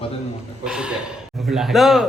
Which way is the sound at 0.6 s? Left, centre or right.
Centre.